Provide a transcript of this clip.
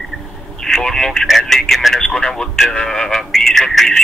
फोरमॉक्स L लेके मैंने उसको ना वो 20 और 20।